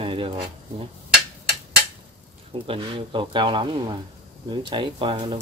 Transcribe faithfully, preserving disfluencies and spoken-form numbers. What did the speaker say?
Này được rồi nhé, không cần yêu cầu cao lắm nhưng mà nướng cháy qua.